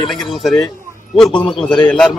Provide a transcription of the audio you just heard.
இளைஞர்களும் சரி, ஊர் பொதுமக்களும் சரி, எல்லாருமே.